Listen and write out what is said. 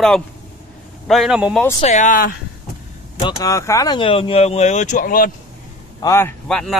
Đồng. Đây là một mẫu xe được khá là nhiều người ưa chuộng luôn. Vặn.